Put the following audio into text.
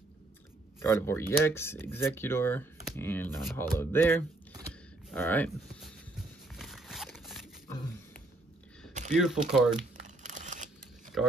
Gardevoir EX, Exeggutor, and non-holo there. All right. Beautiful card.